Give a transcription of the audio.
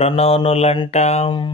ప్రొనౌనులంటాం.